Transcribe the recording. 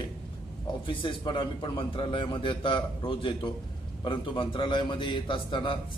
Offices पण आम्ही पण मंत्रालयामध्ये आता रोज येतो, परंतु मंत्रालयामध्ये येत असताना.